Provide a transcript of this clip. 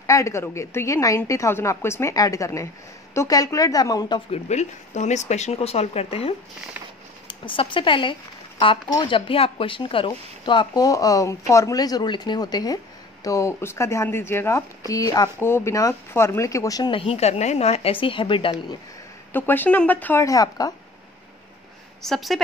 Add करोगे। तो ये 90,000 आपको इसमें ऐड करने हैं। तो calculate the amount of goodwill. तो हम इस क्वेश्चन को सॉल्व करते हैं। सबसे पहले आपको जब भी आप क्वेश्चन करो तो आपको फॉर्मूले ज़रूर लिखने होते हैं, तो उसका ध्यान दीजिएगा आप कि आपको बिना फॉर्मूले के क्वेश्चन नहीं करना है, ना ऐसी हैबिट डालनी है। तो question number third है आपका। सबसे